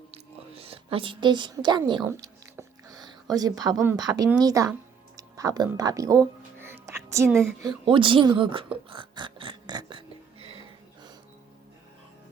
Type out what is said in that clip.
맛있대 신기하네요. 어제 밥은 밥입니다. 밥은 밥이고 낙지는 오징어고.